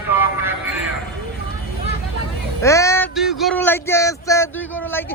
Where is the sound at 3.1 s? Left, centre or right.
Centre.